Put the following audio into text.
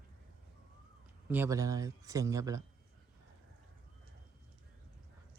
เงียบไปแล้วนะเสียงเงียบไปแล้ว